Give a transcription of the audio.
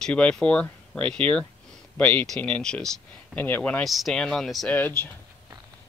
2x4 right here by 18 inches. And yet when I stand on this edge,